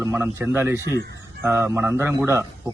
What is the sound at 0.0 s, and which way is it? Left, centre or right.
Speech, centre.